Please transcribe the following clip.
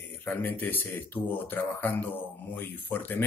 Realmente se estuvo trabajando muy fuertemente.